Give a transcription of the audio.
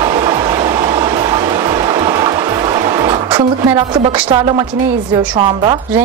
Fındık meraklı bakışlarla makineyi izliyor şu anda.